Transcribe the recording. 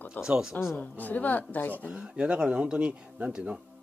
こと。そうそうそう。うん、それは大事だね。いや、だからね、本当になんていうの。